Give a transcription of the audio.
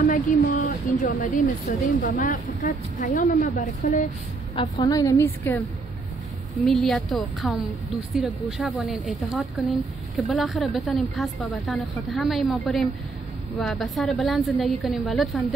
همگی ما اینجا آمدیم، استادیم و ما فقط پیام ما برای کل افغانای نمیست که ملیت و قوم دوستی را گوشه بانین، اتحاد کنین که بالاخره بتانیم پس با وطن خود همه ما بریم و به سر بلند زندگی کنیم و لطفا.